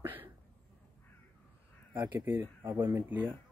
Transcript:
आके फिर अपॉइंटमेंट लिया।